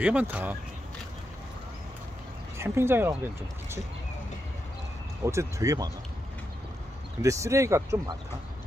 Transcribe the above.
되게 많다. 캠핑장이라고 하기엔 좀 그렇지? 어쨌든 되게 많아. 근데 쓰레기가 좀 많다.